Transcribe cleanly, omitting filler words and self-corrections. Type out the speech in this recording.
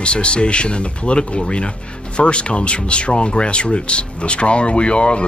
Association in the political arena first comes from the strong grassroots. The stronger we are,